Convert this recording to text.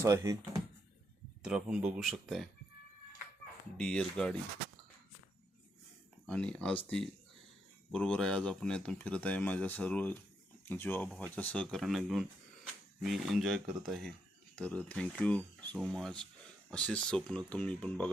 आहे. तर आपण बघू शकताय डिअर गाडी आणि आज ती बरोबर आहे. आज आपण यातून फिरत आहे. माझ्या सर्व जीवाभावाच्या सहकाऱ्यांना घेऊन मी एन्जॉय करत आहे. तर thank you so much. असेच स्वप्न तुम्ही पण बघा.